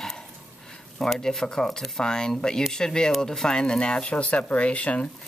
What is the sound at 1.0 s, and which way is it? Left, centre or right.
Speech, centre.